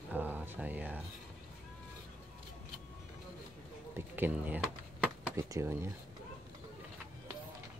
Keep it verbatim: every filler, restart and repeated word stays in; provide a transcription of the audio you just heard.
uh, saya bikin ya videonya.